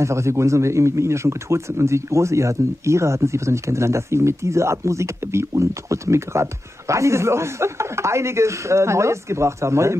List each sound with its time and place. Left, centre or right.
0.0 s a man's voice: right